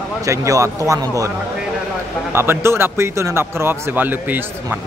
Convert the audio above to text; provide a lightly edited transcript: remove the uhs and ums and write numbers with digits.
ចេញយកអត់ទាន់បងប្អូន។ បាទ បន្ទុក12ទល់នឹង10គ្រាប់ សេវាលើកពីស្មាត់។